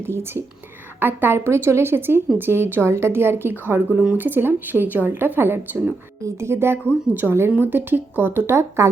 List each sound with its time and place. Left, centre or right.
0.1 s a woman's voice: right
1.5 s a woman's voice: right
8.4 s speech: right